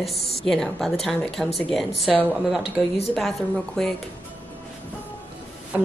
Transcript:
You know, by the time it comes again. So I'm about to go use the bathroom real quick. I'm